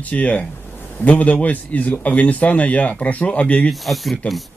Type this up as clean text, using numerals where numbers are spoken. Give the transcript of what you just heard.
Вывода войск из Афганистана я прошу объявить открытым.